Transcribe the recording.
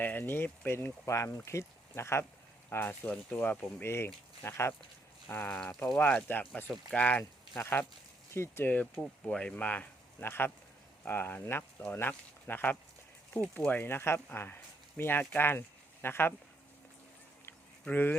แต่อันนี้เป็นความคิดนะครับ ส่วนตัวผมเองนะครับ เพราะว่าจากประสบการณ์นะครับที่เจอผู้ป่วยมานะครับ นักต่อนักนะครับ ผู้ป่วยนะครับ มีอาการนะครับ หรือ